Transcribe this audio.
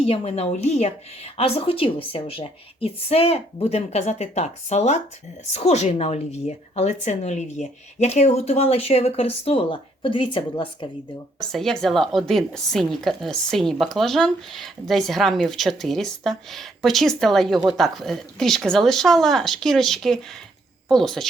На оліях, а захотілося вже. І це, будемо казати так, салат схожий на олів'є, але це не олів'є. Як я його готувала, що я використовувала, подивіться, будь ласка, відео. Все, я взяла один синій баклажан, десь грамів 400, почистила його так, трішки залишала шкірочки, полосочки.